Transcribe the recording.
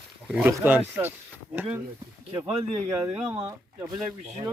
Kuyruktan. Arkadaşlar bugün kefal diye geldik ama yapacak bir şey yok.